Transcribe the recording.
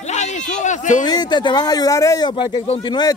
Subite, te van a ayudar ellos para que continúe.